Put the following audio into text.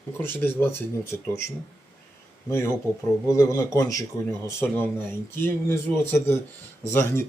Ну, коротше, десь 20 днів це точно. Ми його попробували, воно кончик у нього солоненький внизу, оце де загнітає.